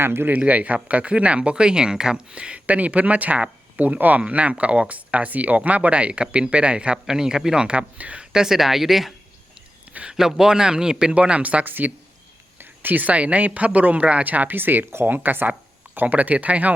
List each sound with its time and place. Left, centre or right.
0.0 s speech: right
0.3 s speech: right
8.2 s a sound: centre
8.5 s speech: centre
9.9 s a sound: right
10.2 s speech: centre
11.1 s speech: right
11.6 s speech: right
12.5 s a sound: right
13.1 s speech: right
14.3 s speech: right
16.0 s speech: right